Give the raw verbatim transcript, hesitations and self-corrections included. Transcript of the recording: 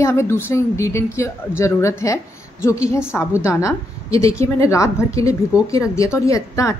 हमें दूसरे इंग्रेडिएंट की ज़रूरत है जो कि है साबूदाना। ये देखिए मैंने रात भर के लिए भिगो के रख दिया था और ये इतना।